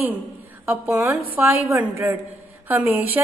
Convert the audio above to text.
Upon 500। हमेशा।